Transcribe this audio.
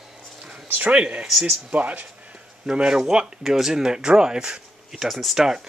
It's trying to access, but no matter what goes in that drive, it doesn't start.